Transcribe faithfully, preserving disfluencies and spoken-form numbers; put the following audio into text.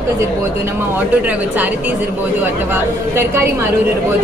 ಇರ್ಬೋದು, ನಮ್ಮ auto driver ಸಾರಥೀಸ್ ಇರ್ಬೋದು, ಅಥವಾ ತರಕಾರಿ ಮಾರೋರು ಇರ್ಬೋದು.